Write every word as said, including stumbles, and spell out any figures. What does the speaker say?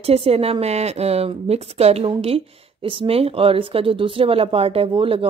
अच्छे से ना मैं मिक्स कर लूँगी इसमें, और इसका जो दूसरे वाला पार्ट है वो लगा।